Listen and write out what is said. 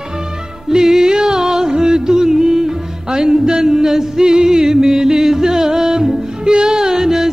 لي عهد عند النسيم لزام يا.